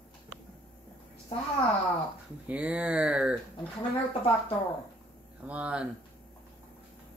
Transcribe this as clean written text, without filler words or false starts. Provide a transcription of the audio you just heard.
Stop! Come here. I'm coming out the back door. Come on.